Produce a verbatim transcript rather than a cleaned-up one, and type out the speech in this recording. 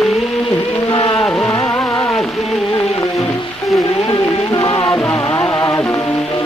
Τι μαράζει, τι μαράζει.